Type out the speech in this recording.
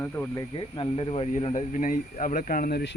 തോട്ടിലേക്ക് നല്ലൊരു വഴിയിലുണ്ട്. പിന്നെ അവിടെ കാണുന്ന ഒരു